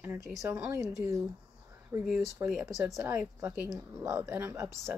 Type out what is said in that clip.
Energy. So I'm only going to do reviews for the episodes that I fucking love and I'm obsessed.